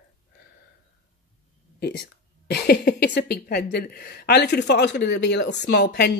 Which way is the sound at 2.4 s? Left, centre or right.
Left.